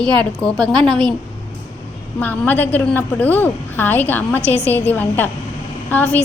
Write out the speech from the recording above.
అడిగాడు కోపంగా నవీన్. మా అమ్మ దగ్గరున్నప్పుడు హాయిగా అమ్మ చేసేది వంట. ఆఫీస్.